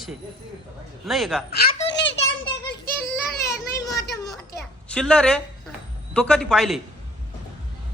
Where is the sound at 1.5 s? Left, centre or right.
Left.